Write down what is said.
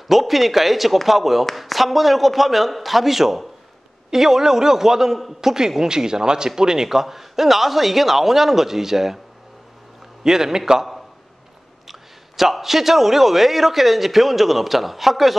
높이니까 h 곱하고요. 3분의 1 곱하면 답이죠. 이게 원래 우리가 구하던 부피 공식이잖아. 맞지? 뿌리니까. 나와서 이게 나오냐는 거지, 이제. 이해됩니까? 자, 실제로 우리가 왜 이렇게 되는지 배운 적은 없잖아. 학교에서.